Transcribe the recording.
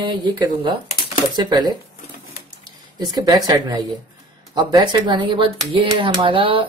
ये कह दूंगा, सबसे पहले इसके बैक साइड में आइए। अब बैक साइड में आने के बाद ये है हमारा।